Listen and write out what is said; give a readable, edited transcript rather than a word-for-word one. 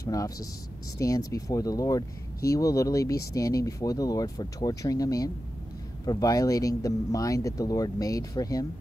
Officer stands before the Lord, he will literally be standing before the Lord for torturing a man, for violating the mind that the Lord made for him.